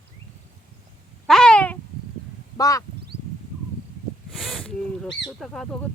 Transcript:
ಏ ಬಾ. ಈ ರಸ್ತೆ ತಕ.